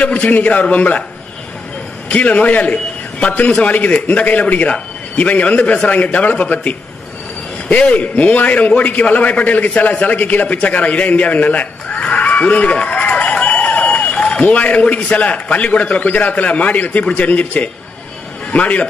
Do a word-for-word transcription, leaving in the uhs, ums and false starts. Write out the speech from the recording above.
பிடிச்சிட்டு நிக்கிறா ஒரு பொம்பளை, கீழே நோயாளி, பத்து நிமிஷம் வலிக்குது, இந்த கையில பிடிக்கிறா. இவங்க வந்து பேசுறாங்க டெவலப்ப பத்தி. ஏய், மூவாயிரம் கோடிக்கு வல்லபாய் பட்டேலுக்கு சிலை, சிலைக்கு கீழே பிச்சைக்காரன். இதே இந்தியாவின் நிலை, புரிஞ்சுக்க. மூவாயிரம் கோடிக்கு சிலை பள்ளிக்கூடத்துல குஜராத்ல மாடியில தீப்பிடிச்சு எரிஞ்சிருச்சு. மாடியில.